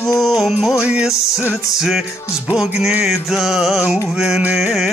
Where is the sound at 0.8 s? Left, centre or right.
Centre.